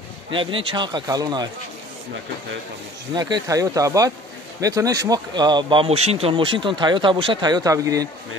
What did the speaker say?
Ина бинед, чанд қа калона. Знакои Тойота. Баъд метавонед шумо ба мошинтон Тойота бошад, Тойота бигиред.